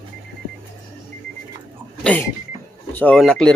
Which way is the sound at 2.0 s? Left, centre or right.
Centre.